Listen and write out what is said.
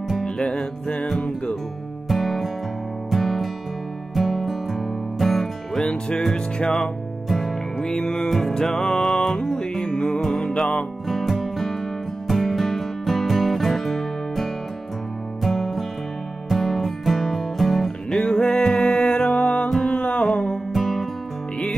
We let them go. Winter's come and we moved on, we moved on. I knew it all along. You.